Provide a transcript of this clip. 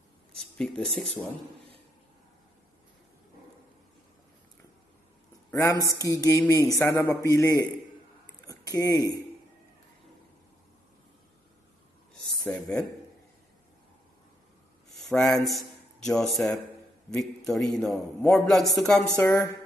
Let's pick the sixth one. Ramsky Gaming, sana mapili. Okay. 7. Franz Joseph Victorino. More vlogs to come, sir.